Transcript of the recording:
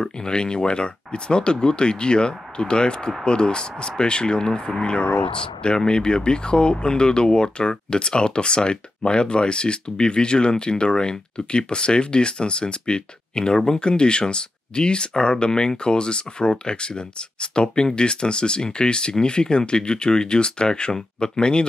In rainy weather. It's not a good idea to drive through puddles, especially on unfamiliar roads. There may be a big hole under the water that's out of sight. My advice is to be vigilant in the rain, to keep a safe distance and speed. In urban conditions, these are the main causes of road accidents. Stopping distances increase significantly due to reduced traction, but many